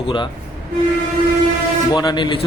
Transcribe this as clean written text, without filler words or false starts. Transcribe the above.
Bogura, Banani লিচু।